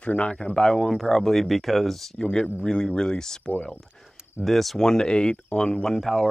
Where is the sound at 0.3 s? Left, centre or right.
Left.